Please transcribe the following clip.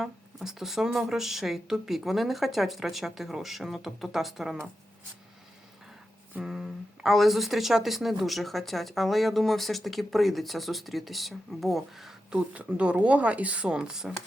А стосовно грошей, тупик. Вони не хочуть втрачати гроші, ну, тобто та сторона. Але зустрічатись не дуже хочуть. Але я думаю, все ж таки прийдеться зустрітися, бо тут дорога і сонце.